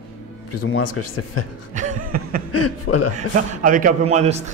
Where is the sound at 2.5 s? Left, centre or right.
Left.